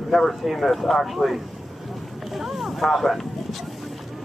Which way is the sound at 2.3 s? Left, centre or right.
Centre.